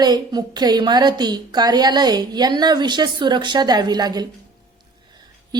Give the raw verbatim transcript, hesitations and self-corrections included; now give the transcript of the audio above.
मुख्य इमारती, कार्यालये यांना विशेष सुरक्षा द्यावी लागेल.